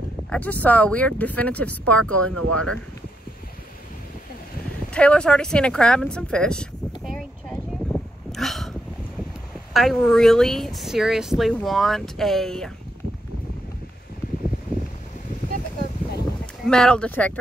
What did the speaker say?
I just saw a weird definitive sparkle in the water. Taylor's already seen a crab and some fish. Buried treasure. I really seriously want a metal detector.